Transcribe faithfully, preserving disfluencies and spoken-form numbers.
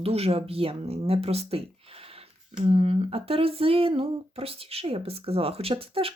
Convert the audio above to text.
Дуже об'ємний, непростий. А Терези, ну, простіше, я би сказала. Хоча це теж.